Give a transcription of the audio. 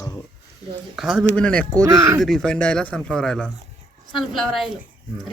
ఈరోజు. కాదు బేబీ, నేను ఎక్కువ తెచ్చింది రిఫైండ్ ఆయిలా, సన్ఫ్లవర్ ఆయిలా? Sunflower oil.